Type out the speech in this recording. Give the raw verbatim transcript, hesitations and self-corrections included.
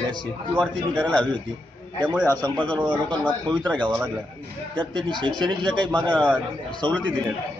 शेती वाढ त्यांनी करायला हवी होती. त्यामुळे हा संपाचा लो- लोकांना पवित्रा घ्यावा लागला. त्यात त्यांनी शैक्षणिक ज्या काही मागा सवलती दिल्या.